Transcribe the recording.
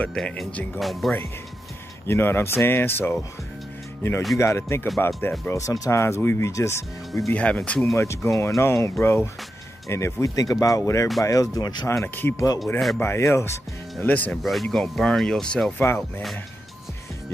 That engine gonna break. You know what I'm saying? So, you know, you got to think about that, bro. Sometimes we be having too much going on, bro. And if we think about what everybody else doing, trying to keep up with everybody else, and listen, bro, you gonna burn yourself out, man.